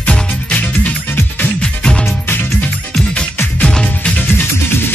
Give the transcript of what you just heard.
(no speech)